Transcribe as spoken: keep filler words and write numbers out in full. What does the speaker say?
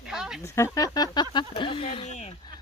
แค่นี้